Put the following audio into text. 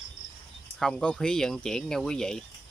Không có phí vận chuyển nha quý vị.